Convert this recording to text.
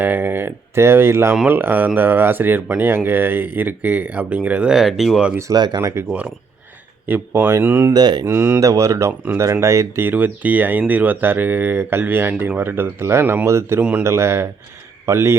தேவையில்லாமல் அந்த ஆசிரியர் பணி அங்கே இருக்குது அப்படிங்கிறத DO ஆஃபீஸில் கணக்குக்கு வரும். இப்போ இந்த வருடம், இந்த 2025-26 கல்வியாண்டின் வருடத்தில் நமது திருமண்டல பள்ளி.